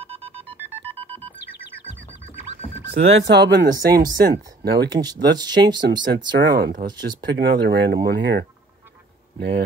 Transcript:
So that's all been the same synth. Now let's change some synths around. Let's just pick another random one here. Nah.